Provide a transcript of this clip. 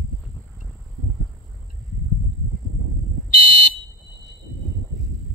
(no speech)